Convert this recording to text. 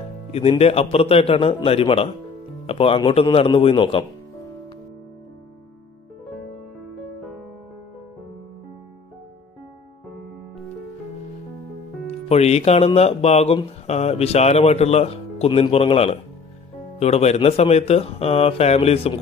ഇതിന്റെ അപ്പുറത്തായിട്ടാണ് നരിമട. അപ്പോൾ അങ്ങോട്ടൊന്ന് നടന്നു പോയി നോക്കാം. അപ്പോൾ ഈ കാണുന്ന ഭാഗം വിശാലമായിട്ടുള്ള കുന്നിൻപുറങ്ങളാണ്. ഇവിടെ വരുന്ന സമയത്ത് ഫാമിലീസും